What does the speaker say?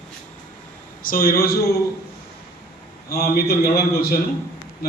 So ఈరోజు మీతో కలవడానికి వచ్చాను.